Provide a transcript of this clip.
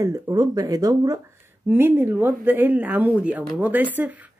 ربع دورة من الوضع العمودي أو من وضع الصفر.